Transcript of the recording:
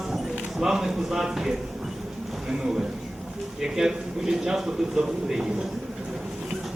Славне козацьке минуле, яке дуже часто тут забуте є.